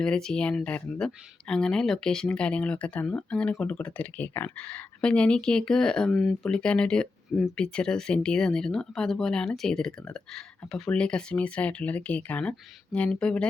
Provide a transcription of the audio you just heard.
Delivery ചെയ്യാനുണ്ടായിരുന്നത്. അങ്ങനെ ലൊക്കേഷനും കാര്യങ്ങളൊക്കെ തന്നു. അങ്ങനെ കൊണ്ട് കൊടുത്തൊരു കേക്കാണ്. അപ്പോൾ ഞാൻ ഈ കേക്ക് പുള്ളിക്കാരനൊരു പിക്ചർ സെൻഡ് ചെയ്ത് തന്നിരുന്നു. അപ്പോൾ അതുപോലെയാണ് ചെയ്തെടുക്കുന്നത്. അപ്പോൾ ഫുള്ളി കസ്റ്റമൈസ്ഡ് ആയിട്ടുള്ളൊരു കേക്കാണ്. ഞാനിപ്പോൾ ഇവിടെ.